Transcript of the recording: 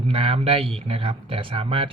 น้ำได้อีกนะครับ แต่สามารถ